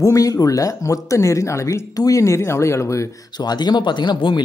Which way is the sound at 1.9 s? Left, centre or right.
Left.